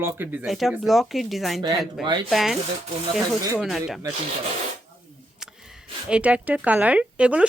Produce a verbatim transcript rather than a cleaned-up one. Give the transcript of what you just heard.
ব্লকের ডিজাইন। এটা ব্লকের ডিজাইন থাকবে। প্যান্ট, এ হচ্ছে ওড়নাটা। ম্যাচিং করা। এটা একটা কালার। এগুলো।